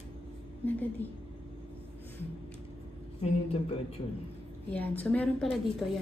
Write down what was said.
Na, Daddy. Yan yung temperature niya. Ayan. So, meron pala dito. Ayan.